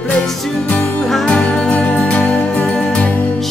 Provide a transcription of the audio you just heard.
Place to hide.